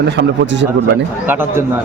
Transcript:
সামনে 25-এর কুরবানি। কাটার জন্য।